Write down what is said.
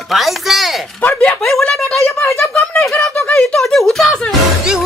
ભાઈ છે. પણ બે ભાઈ ઓલા બેઠા એ પાસે જેમ કામ નહીં કરાવતો કઈ, ઈ તો હજી ઉતા છે. હજી.